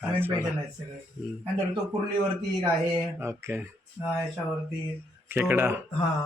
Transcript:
नवीन pattern आहेत सगळे. आणि तो कुर्लीवरती एक आहे. याच्यावरती खेकडा. हा.